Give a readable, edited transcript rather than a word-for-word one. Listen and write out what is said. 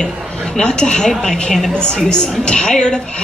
Not to hide my cannabis use. I'm tired of